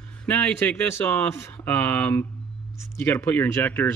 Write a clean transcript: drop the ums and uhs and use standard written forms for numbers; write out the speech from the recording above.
Now you take this off. You got to put your injectors.